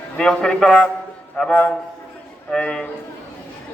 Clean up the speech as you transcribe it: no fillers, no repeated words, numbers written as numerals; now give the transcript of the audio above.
নিয়ম শৃঙ্খলা এবং এই।